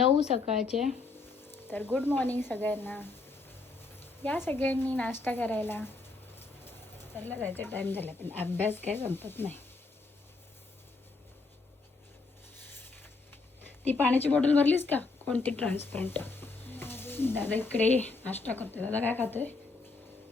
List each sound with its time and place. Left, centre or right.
0.0 s a woman's voice: centre
1.4 s a sound: left
1.7 s speech: left
6.4 s bird: left
7.3 s speech: left
12.6 s a sound: left
14.0 s a woman's voice: left
15.7 s a woman's voice: left